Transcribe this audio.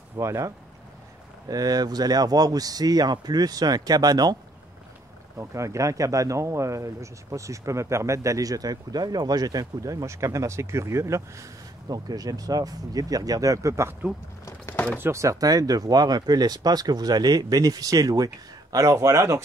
Voilà. Vous allez avoir aussi en plus un cabanon. Donc un grand cabanon. Là, je ne sais pas si je peux me permettre d'aller jeter un coup d'œil. Là, on va jeter un coup d'œil. Moi, je suis quand même assez curieux, là. Donc j'aime ça fouiller puis regarder un peu partout pour être sûr certain de voir un peu l'espace que vous allez bénéficier et louer. Alors voilà, donc.